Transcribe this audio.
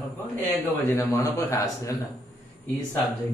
അപ്പൊ ഏകവചനമാണ്. അപ്പൊ ഹാസ് കണ്ട ഈ സബ്ജക്ട്.